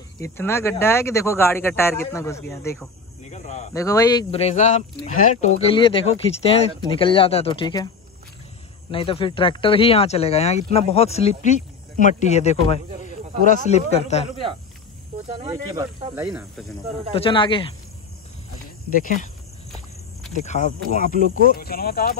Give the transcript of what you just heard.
इतना गड्ढा है कि देखो गाड़ी का टायर कितना घुस गया। देखो देखो भाई, एक ब्रेजा है टो के लिए, देखो खींचते हैं निकल जाता है तो ठीक है, नहीं तो फिर ट्रैक्टर ही यहाँ चलेगा। यहाँ इतना बहुत स्लिपरी मट्टी है, देखो भाई पूरा स्लिप करता है। तो चन आगे है, देखें दिखा दूँ आप लोग को।